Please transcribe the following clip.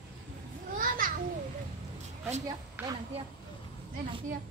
Lên kia, lên đằng kia. Lên đằng kia.